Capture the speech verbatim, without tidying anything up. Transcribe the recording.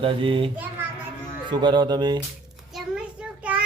માતાજી. શું કરો તમે? તમે શું?